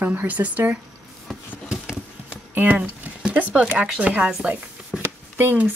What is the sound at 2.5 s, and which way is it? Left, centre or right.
Speech, right.